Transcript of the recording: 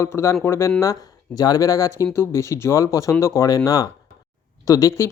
প্রদান করবেন না। জারবেরা গাছ কিন্তু বেশি জল পছন্দ করে না। তো দেখতেই।